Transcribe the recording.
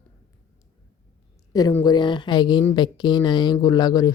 এরম গরি আঁই হাইগিন বেক্কিন আঁই গুল্লা গরি।